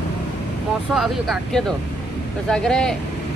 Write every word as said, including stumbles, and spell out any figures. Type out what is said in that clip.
Mosok aku yo kaget tuh. Terus akhirnya.